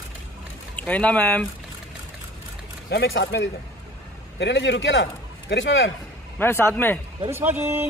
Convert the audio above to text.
Kareena ma'am. Ma'am एक साथ में दीजिए। करीना जी रुकिए ना। करिश्मा मैम। मैम साथ में। करिश्मा जी।